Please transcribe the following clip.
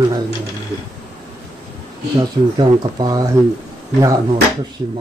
Ngai nom hi. Hichea chun kei jong kapa hin mi hat ho thusim